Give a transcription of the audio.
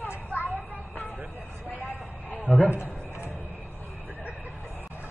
Okay.